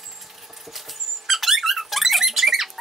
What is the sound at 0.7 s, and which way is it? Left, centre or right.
Squeak, centre.